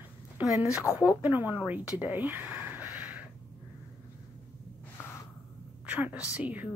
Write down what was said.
And then this quote that I want to read today. I'm trying to see who